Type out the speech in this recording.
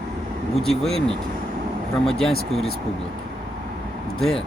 Будівельники громадянської республіки? Де?